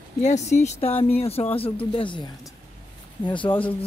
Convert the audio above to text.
E assim está a minha rosa do deserto. Minhas rosas do